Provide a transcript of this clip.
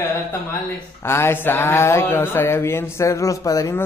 Dar tamales. Ah, exacto, mejor, ¿no? Estaría bien ser los padrinos.